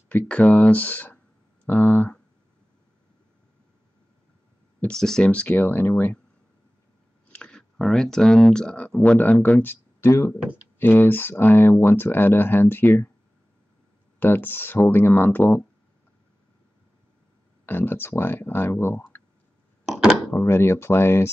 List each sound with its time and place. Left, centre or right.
0.1 s speech: centre
4.8 s speech: centre; by 6.1 s left
7.3 s speech: centre; by 13.1 s left
14.2 s speech: left
17.6 s speech: left
19.9 s a sound: centre
20.3 s speech: left